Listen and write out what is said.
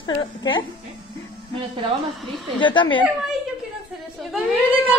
¿Qué? Me lo esperaba más triste. Yo también. Ay, yo quiero hacer eso. Yo también.